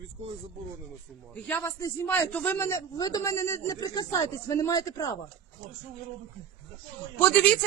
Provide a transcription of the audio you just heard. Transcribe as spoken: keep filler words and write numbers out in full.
Військових заборонено знімати. Я вас не знімаю, то ви мене ви до мене не, не прикасайтесь, ви не маєте права. Подивіться.